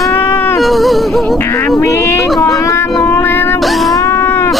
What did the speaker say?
আমি গলাধরের ভূত।